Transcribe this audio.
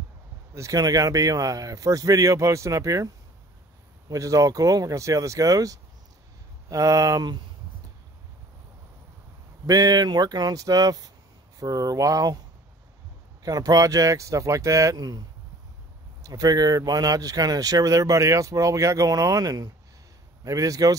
This is kind of gonna be my first video posting up here, which is all cool. We're gonna see how this goes. Been working on stuff for a while, kind of projects, stuff like that, and I figured why not just kind of share with everybody else what all we got going on, and maybe this goes.